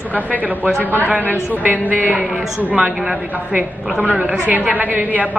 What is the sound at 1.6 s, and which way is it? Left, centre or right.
Speech, right.